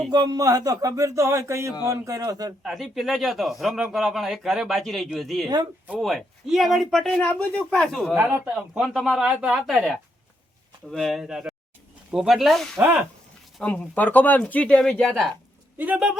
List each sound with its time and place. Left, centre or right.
0.1 s speech: right
2.6 s speech: centre
8.1 s speech: right
8.7 s speech: centre
9.2 s speech: centre
9.6 s speech: centre
10.9 s speech: centre
11.2 s speech: centre
13.6 s speech: centre
16.1 s speech: centre